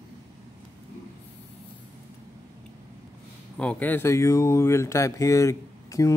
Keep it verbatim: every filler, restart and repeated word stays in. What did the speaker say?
Okay, so you will type here Q.